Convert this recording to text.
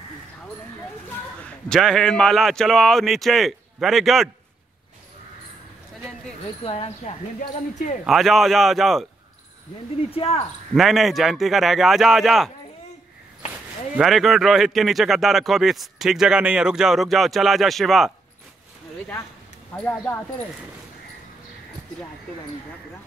जय हिंद माला, चलो आओ नीचे। Very good. आ जाओ आ जाओ आ जाओ। नहीं नहीं, जयंती का रह गया, आजा आजा। Very good. रोहित के नीचे गद्दा रखो, अभी ठीक जगह नहीं है, रुक जाओ रुक जाओ। चल आजा शिवा। आजा आजा, आते रहे।